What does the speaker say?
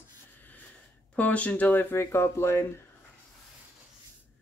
Potion Delivery Goblin.